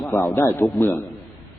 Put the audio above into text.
กล่าวได้ทุกเมื่อ